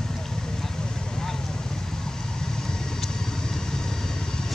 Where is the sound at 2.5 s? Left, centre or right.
Centre.